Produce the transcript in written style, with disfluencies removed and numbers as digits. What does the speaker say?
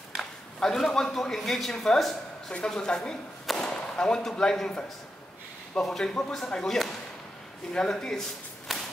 I do not want to engage him first, so he comes to attack me. I want to blind him first. But for training purposes, I go here. In reality, it's